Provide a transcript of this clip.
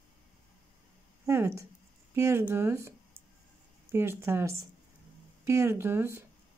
Evet, bir düz, bir ters, bir düz.